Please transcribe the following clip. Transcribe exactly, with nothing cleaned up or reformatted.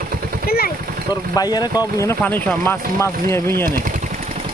তোর বাইরে কব এখানে পানি সব মাছ মাছ নিয়ে ইয়ে।